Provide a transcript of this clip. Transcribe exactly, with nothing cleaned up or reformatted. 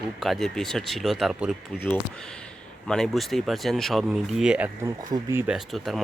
খুব কাজের প্রেশার ছিল, তারপরে পুজো, মানে বুঝতেই পারছেন সব মিলিয়ে একদম খুবই ব্যস্ততার।